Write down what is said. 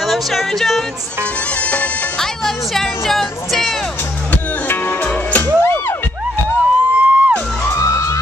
I love Sharon Jones. I love Sharon Jones too.